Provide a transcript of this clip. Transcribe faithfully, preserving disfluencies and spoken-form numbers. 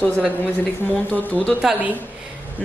Os legumes, ele que montou tudo, tá ali.